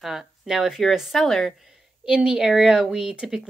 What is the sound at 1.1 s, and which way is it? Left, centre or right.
Speech, centre.